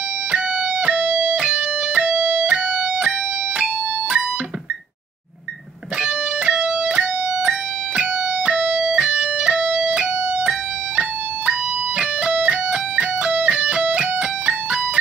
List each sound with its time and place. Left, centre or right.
0.3 s music: right
6.0 s music: right
12.0 s music: right